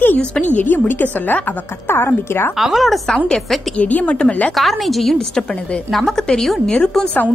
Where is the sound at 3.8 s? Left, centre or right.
Left.